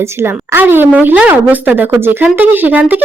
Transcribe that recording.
ছিলাম। আর এই মহিলার অবস্থা দেখো, যেখান থেকে সেখান থেকে।